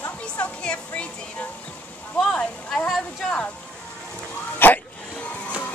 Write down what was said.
Don't be so carefree, Dina. Why? I have a job. Hey!